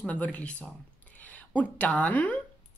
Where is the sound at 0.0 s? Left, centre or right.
Left.